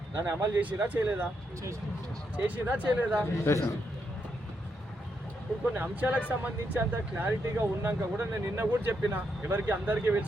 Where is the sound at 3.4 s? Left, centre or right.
Left.